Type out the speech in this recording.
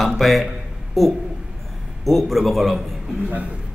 Sampai U. U berapa kolomnya? Satu.